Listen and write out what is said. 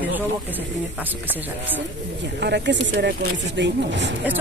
De robo, que es el primer paso que se realiza. Ahora, ¿qué sucederá con estos vehículos?